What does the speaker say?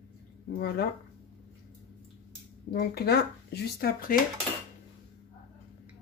Voilà. Donc là, juste après.